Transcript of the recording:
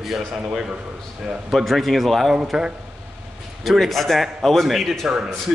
You got to sign the waiver first. Yeah. But drinking is allowed on the track? To an extent, a limit. To be determined.